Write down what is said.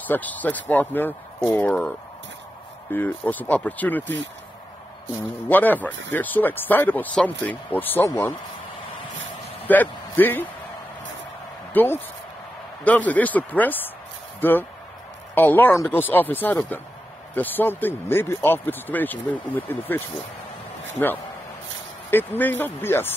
Sex partner or some opportunity, whatever. They're so excited about something or someone that they don't, they suppress the alarm that goes off inside of them. There's something maybe off with the situation, with individual. Now, it may not be as